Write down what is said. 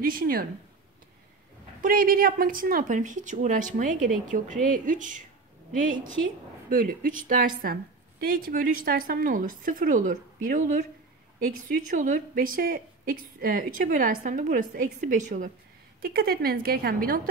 Düşünüyorum. Burayı 1 yapmak için ne yaparım? Hiç uğraşmaya gerek yok. R3, R2 bölü 3 dersem, R2 bölü 3 dersem ne olur? 0 olur, 1 olur, eksi 3 olur, 5'e 3'e bölersem de burası eksi 5 olur. Dikkat etmeniz gereken bir nokta.